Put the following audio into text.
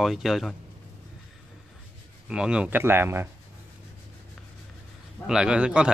Coi chơi thôi. Mỗi người một cách làm mà. Là có thể.